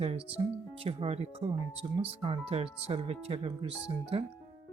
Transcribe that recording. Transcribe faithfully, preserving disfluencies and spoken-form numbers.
Için iki harika oyuncumuz Hande Erçel ve Kerem Bürsin'den.